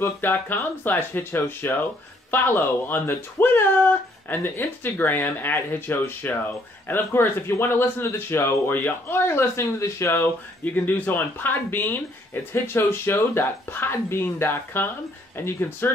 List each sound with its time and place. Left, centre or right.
0.0 s speech: left